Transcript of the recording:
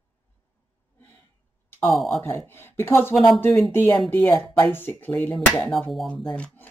Oh, okay. Because when I'm doing DMDF, basically, let me get another one then.